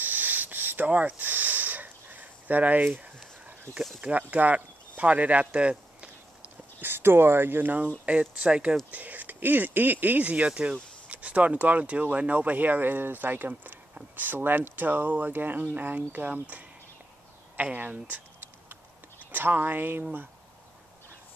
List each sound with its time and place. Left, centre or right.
0.0 s a sound: right
4.0 s speech: right
6.8 s speech: right
8.0 s speech: right
8.9 s speech: right
19.3 s speech: right